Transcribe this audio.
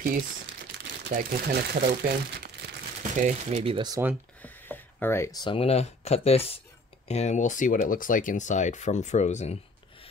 Piece that I can kind of cut open. Okay, maybe this one. Alright, so I'm gonna cut this and we'll see what it looks like inside from frozen.